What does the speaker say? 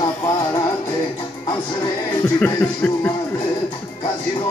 Aparate, am să recitesc jumate. Casino.